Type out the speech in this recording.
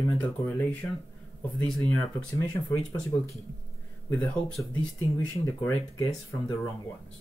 Experimental correlation of this linear approximation for each possible key, with the hopes of distinguishing the correct guess from the wrong ones.